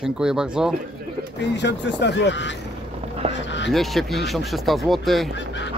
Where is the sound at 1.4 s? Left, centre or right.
Left.